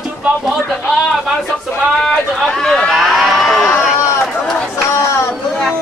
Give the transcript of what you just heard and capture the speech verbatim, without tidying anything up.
ជូនបងប្អូនទាំងអស់ឲ្យបានសុខសប្បាយទាំងអស់គ្នា។